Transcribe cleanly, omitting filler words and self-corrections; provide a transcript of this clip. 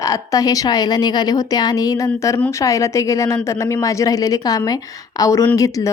आत्ता हे शाळेला निघाले होते आणि नंतर मग शाळेला ते गेल्यानंतर ना मी माझी राहिलेली कामे आवरून घेतलं.